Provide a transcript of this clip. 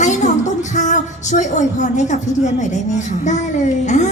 ให้น้องต้นข้าวช่วยอวยพรให้กับพี่เดือนหน่อยได้ไหมคะ ได้เลย